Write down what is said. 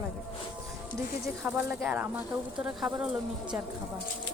লাগে, 2 কেজি খাবার লাগে। আর আমার কবুতরের খাবার হলো মিক্সচার খাবার।